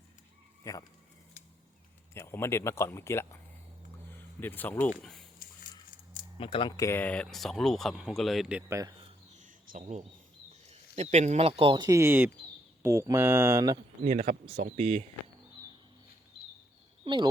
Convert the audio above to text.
เนี่ยครับ เนี่ยผมมาเด็ดมาก่อนเมื่อกี้ละ เด็ดสองลูก มันกำลังแก่สองลูกครับ ผมก็เลยเด็ดไป สองลูก นี่เป็นมะละกอที่ปลูกมานะนี่นะครับ2 ปี ไม่รู้